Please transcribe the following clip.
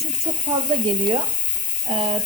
Çünkü çok fazla geliyor.